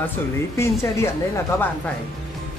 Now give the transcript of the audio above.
Xử lý pin xe điện đấy là các bạn phải